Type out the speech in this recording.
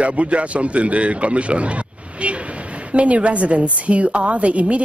Abuja something they commissioned. Many residents who are the immediate